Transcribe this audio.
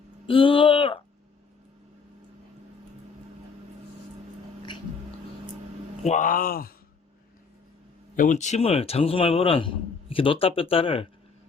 으아! 와, 여러분, 침을 장수말벌은 이렇게 넣었다 뺐다를.